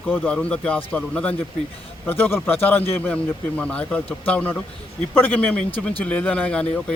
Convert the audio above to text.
Arundhati hospital ఉన్నదని చెప్పి ప్రతి ఒక్కరు ప్రచారం చేయమని చెప్పి మా నాయకులు చెప్తా ఉన్నాడు. ఇప్పటికీ మేము ఇంచుమించు లేదనే కానీ ఒక